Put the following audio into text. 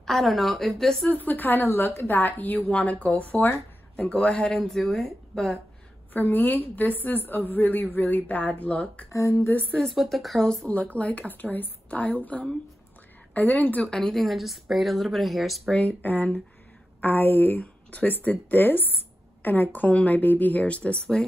I don't know, if this is the kind of look that you want to go for, then go ahead and do it. But for me, this is a really, really bad look. And this is what the curls look like after I styled them. I didn't do anything. I just sprayed a little bit of hairspray and I twisted this and I combed my baby hairs this way.